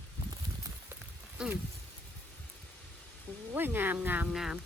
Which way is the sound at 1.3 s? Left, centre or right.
Centre.